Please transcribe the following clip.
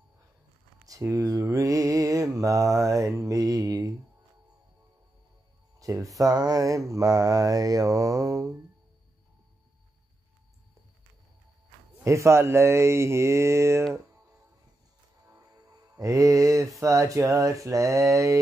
To remind me to find my own. If I lay here, if I just lay.